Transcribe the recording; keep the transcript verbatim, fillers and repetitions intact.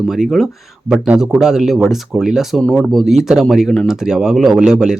ಮರಿಗಳು, ಬಟ್ ಅದು ಕೂಡ ಅದರಲ್ಲಿ ಒಡಿಸ್ಕೊಳ್ಳಿಲ್ಲ. ಸೊ ನೋಡ್ಬೋದು, ಈ ಥರ ಮರಿಗಳು ನನ್ನ ಹತ್ರ ಯಾವಾಗಲೂ ಅವೈಲೇಬಲ್.